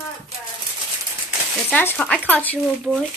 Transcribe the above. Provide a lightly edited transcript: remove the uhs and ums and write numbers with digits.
Yes, I caught you, little boy.